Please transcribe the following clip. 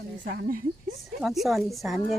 อีสาน ออนซอนอีสานยาย